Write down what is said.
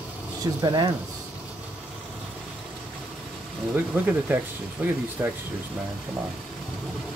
It's just bananas. And look at the textures. Look at these textures, man. Come on.